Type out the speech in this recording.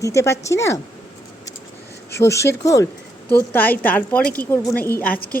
দিতে পারছি না সর্ষের খোল। তো তাই তারপরে কি করবো না, এই আজকে।